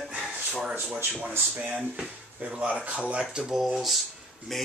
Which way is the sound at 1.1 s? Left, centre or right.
Right.